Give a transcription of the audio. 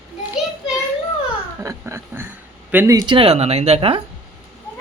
Pen ఇచ్చినా కదా నాన్న ఇందాక.